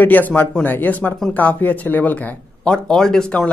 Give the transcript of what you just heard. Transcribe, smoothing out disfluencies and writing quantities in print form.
घटिया स्मार्टफोन है। ये स्मार्टफोन काफ़ी अच्छे लेवल का है और ऑल डिस्काउंट।